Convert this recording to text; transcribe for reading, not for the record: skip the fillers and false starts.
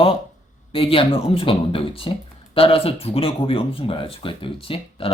빼기 하면 음수가 나온다, 그치? 따라서 두 근의 곱이 음수인 걸 알 수가 있다, 그치?